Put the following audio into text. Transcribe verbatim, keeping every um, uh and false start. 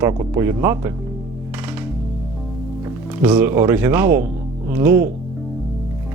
Так от поєднати з оригіналом, ну.